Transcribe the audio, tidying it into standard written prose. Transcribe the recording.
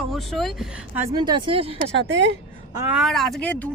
অবশ্যই হাজবেন্ড আছে সাথে। আর আজকে।